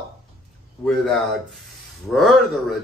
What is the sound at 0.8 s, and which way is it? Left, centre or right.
A man's voice, centre.